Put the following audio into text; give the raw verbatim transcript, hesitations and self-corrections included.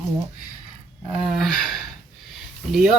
Leo.